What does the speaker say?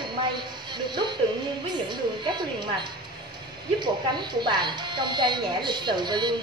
Mây được đúc tự nhiên với những đường cắt liền mạch, giúp bộ cánh của bạn trông trang nhã, lịch sự và luôn.